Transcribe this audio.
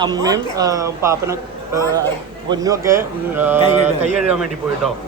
അമ്മയും പാപ്പനും പൊന്നുമൊക്കെ കൈ കഴുകാൻ വേണ്ടി പോയിട്ടോ.